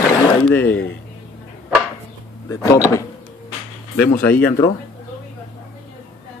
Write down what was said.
Ahí de tope. Vemos ahí, ya entró.